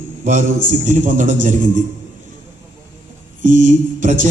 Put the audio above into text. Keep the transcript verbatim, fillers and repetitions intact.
వారు సిద్ధిని పొందడం జరిగింది. ఈ ప్రత్యేక.